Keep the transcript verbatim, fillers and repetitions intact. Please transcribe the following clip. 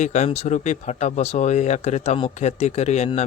कायमस्वरूपी फाटा बसवावे याकरिता मुख्याधिकारी यांना.